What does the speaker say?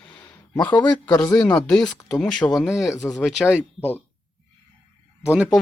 Маховик, корзина, диск, тому що вони зазвичай вони.